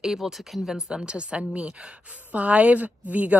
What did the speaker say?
Able to convince them to send me 5 Viigo